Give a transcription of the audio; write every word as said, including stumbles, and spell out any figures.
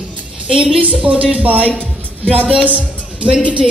Ably supported by brothers Venkatesh.